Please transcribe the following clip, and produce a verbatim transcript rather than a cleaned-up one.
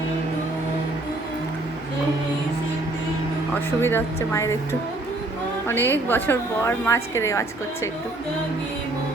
অসুবিধা হচ্ছে মায়ের একটু, অনেক বছর পর মা আজকে রেওয়াজ করছে একটু।